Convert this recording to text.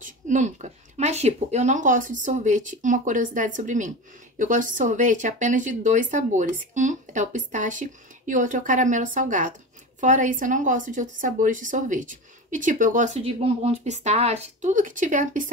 Nunca. Mas, tipo, eu não gosto de sorvete, uma curiosidade sobre mim. Eu gosto de sorvete apenas de dois sabores. Um é o pistache e outro é o caramelo salgado. Fora isso, eu não gosto de outros sabores de sorvete. E, tipo, eu gosto de bombom de pistache, tudo que tiver.